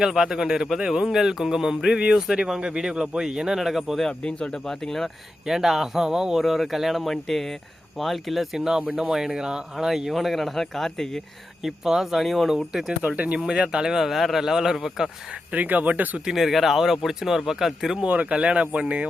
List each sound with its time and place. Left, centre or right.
0.0 s speech: centre
4.2 s speech: left
5.5 s speech: centre
11.6 s speech: centre
13.0 s speech: right
13.9 s speech: centre
15.5 s speech: right
16.1 s speech: centre
18.1 s speech: right